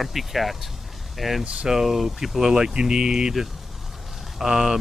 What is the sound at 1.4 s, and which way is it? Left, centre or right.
Speech, right.